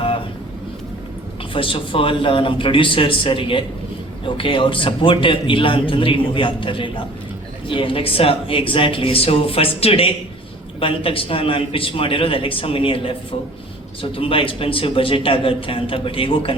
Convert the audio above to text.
First of all ನಮ್ಮ producer ಸರಿಗೆ, okay, ಅವ್ರ ಸಪೋರ್ಟ್ ಇಲ್ಲ ಅಂತಂದರೆ ಈ ಮೂವಿ ಆಗ್ತಾ ಇರಲಿಲ್ಲ. Alexa, exactly. So first day ಬಂದ ತಕ್ಷಣ ನಾನು ಪಿಚ್ ಮಾಡಿರೋದು Alexa mini LF. So ತುಂಬ ಎಕ್ಸ್ಪೆನ್ಸಿವ್ ಬಜೆಟ್ ಆಗುತ್ತೆ ಅಂತ, ಬಟ್ ಹೇಗೋ.